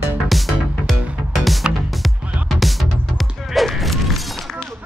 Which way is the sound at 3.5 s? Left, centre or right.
Centre.